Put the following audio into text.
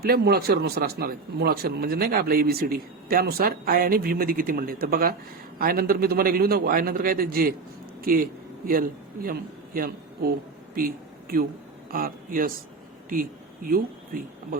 आपल्या मुळाक्षरानुसार असणार आहेत. मुळाक्षर म्हणजे नाही का आपल्या ABCD, त्यानुसार आय आणि व्ही मध्ये किती म्हणले. तर बघा, आय नंतर मी तुम्हाला एक लिहून दाखवू. आय नंतर काय ते J, K, L, M, N, O, P, Q, R, S, T, U, V. बघा.